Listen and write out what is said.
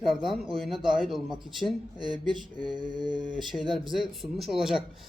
Tekrardan oyuna dahil olmak için bir şeyler bize sunmuş olacak.